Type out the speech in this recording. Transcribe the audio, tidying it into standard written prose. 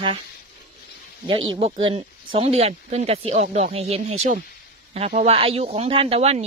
เดี๋ยวอีกบ่เกิน 2 เดือน เพิ่นก็สิออกดอกให้เห็นให้ชมนะคะ เพราะว่าอายุของทานตะวัน